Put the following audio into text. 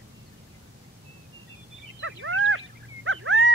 (no speech)